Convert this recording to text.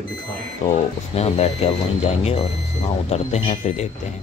तो उसमें हम बैठ के अब वहीं जाएंगे और वहाँ उतरते हैं, फिर देखते हैं।